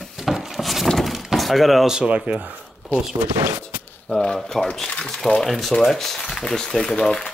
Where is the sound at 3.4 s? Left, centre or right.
Right.